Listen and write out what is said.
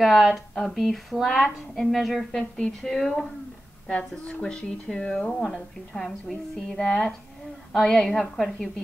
Got a B flat in measure 52. That's a squishy two, one of the few times we see that. Oh yeah, you have quite a few B.